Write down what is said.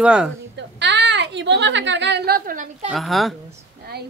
Va. Bonito. Ah, y vos vas a cargar el otro en la mitad. Ajá. Ay.